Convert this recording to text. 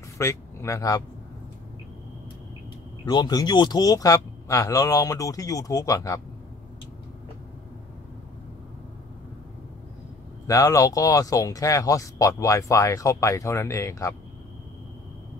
Netflix นะครับ รวมถึง YouTube ครับเราลองมาดูที่ YouTube ก่อนครับ แล้วเราก็ส่งแค่ Hotspot Wi-Fi เข้าไปเท่านั้นเองครับ